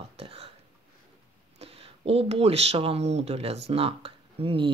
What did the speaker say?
У большего модуля знак минус.